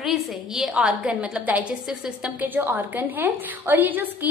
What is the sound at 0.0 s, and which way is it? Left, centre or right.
Speech, centre.